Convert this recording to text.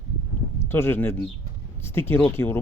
Тоже ж не стільки років.